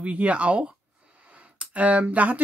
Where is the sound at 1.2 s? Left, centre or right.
Centre.